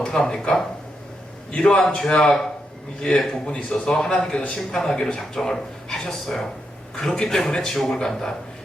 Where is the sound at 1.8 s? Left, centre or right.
Centre.